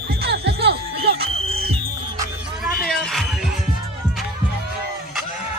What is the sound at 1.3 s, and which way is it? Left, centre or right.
Music, right.